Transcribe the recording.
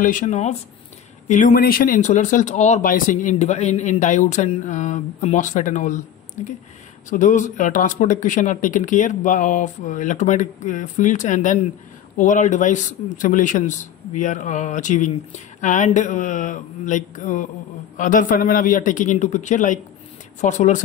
Of illumination in solar cells or biasing in diodes and MOSFET and all. Okay, so those transport equations are taken care of electromagnetic fields, and then overall device simulations we are achieving. And other phenomena we are taking into picture, like for solar